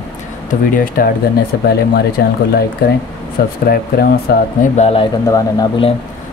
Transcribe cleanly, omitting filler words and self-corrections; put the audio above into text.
तो video start करने से पहले हमारे चैनल को लाइक करें, सब्सक्राइब करें और साथ में बेल आइकन दबाना ना भूलें।